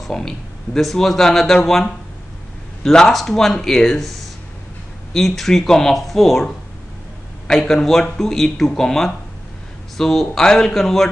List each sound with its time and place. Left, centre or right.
0.0 s speech: centre
7.4 s speech: centre